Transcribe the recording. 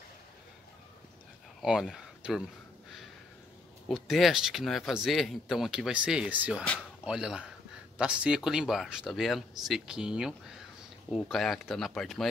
Olha, turma. O teste que nós vai fazer, então, aqui vai ser esse, ó. Olha lá. Tá seco ali embaixo, tá vendo? Sequinho. O caiaque tá na parte mais